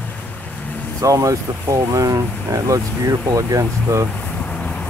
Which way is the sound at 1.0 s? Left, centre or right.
Right.